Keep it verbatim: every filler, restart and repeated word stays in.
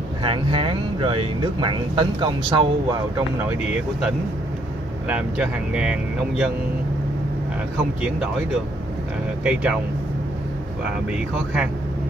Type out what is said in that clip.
Hạn hán rồi nước mặn tấn công sâu vào trong nội địa của tỉnh, làm cho hàng ngàn nông dân không chuyển đổi được cây trồng và bị khó khăn.